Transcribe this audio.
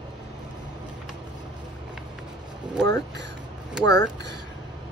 Work, work.